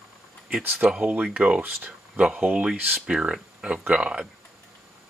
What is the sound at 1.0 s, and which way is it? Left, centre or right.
Speech, right.